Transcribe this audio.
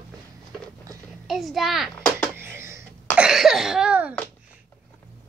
Is that?